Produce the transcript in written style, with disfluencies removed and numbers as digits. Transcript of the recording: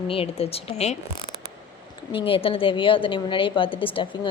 எடுத்து வச்சுட்டேன். நீங்கள் எத்தனை தேவையோ அத்தனை முன்னாடியே பார்த்துட்டு ஸ்டஃபிங்.